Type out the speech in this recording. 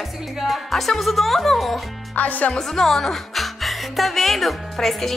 Consigo ligar. Achamos o dono! Achamos o dono. Tá vendo? Parece que a gente